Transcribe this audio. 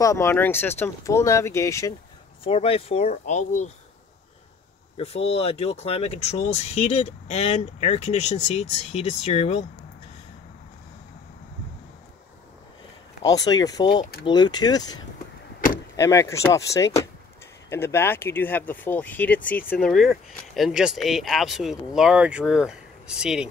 Monitoring system, full navigation, 4x4, all wheel, your full dual climate controls, heated and air conditioned seats, heated steering wheel. Also your full Bluetooth and Microsoft Sync. In the back, you do have the full heated seats in the rear and just a absolute large rear seating.